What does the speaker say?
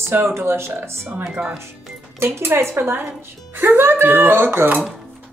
So delicious. Oh my gosh. Thank you guys for lunch. You're welcome. You're welcome.